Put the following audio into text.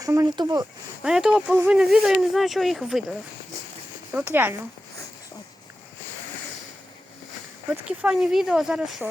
У мене тупо половина відео, я не знаю, чого їх видалив. От реально. Ось такі файні відео, зараз що?